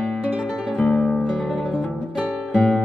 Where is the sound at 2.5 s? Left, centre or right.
Left.